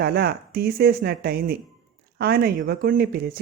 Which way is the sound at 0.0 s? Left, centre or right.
Right.